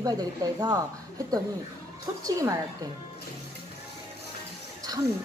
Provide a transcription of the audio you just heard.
해봐야 되겠다 해서 했더니 솔직히 말할게. 참.